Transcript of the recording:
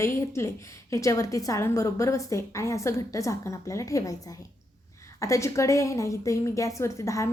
दही घेतले, ह्याच्यावरती चाळण बरोबर बसते आणि असं घट्ट झाकण आपल्याला ठेवायचं आहे. आता जी कढई आहे ना, इथंही मी गॅसवरती 10